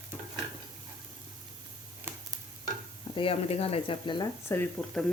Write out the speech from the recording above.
आता यामध्ये घालायचं आपल्याला चवीपुरतं.